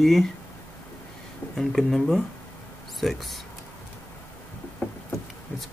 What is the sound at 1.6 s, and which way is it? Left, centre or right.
Speech, centre.